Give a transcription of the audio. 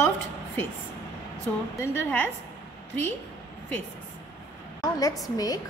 Curved face. So cylinder has three faces. Now let's make